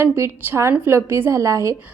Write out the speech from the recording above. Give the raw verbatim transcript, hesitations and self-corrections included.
पीठ छान फ्लफी झालं आहे.